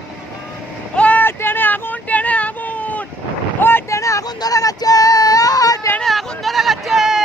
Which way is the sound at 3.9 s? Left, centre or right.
Left.